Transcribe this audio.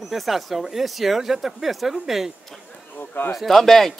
Compensação, esse ano já está começando bem. Também.